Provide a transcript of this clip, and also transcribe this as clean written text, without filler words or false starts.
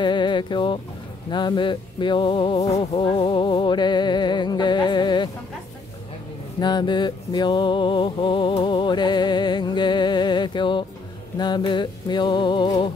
経。ナム妙法蓮華。ナム妙法蓮華経。ナム妙。